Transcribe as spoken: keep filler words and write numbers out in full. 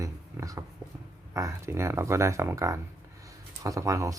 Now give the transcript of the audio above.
หนึ่ง นะครับผม อ่ะทีเนี้ยเราก็ได้สมการ ความสัมพันธ์ของ